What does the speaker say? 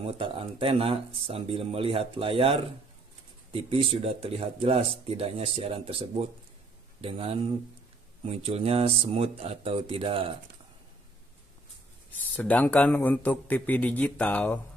Memutar antena sambil melihat layar TV sudah terlihat jelas tidaknya siaran tersebut dengan munculnya semut atau tidak. Sedangkan untuk TV digital,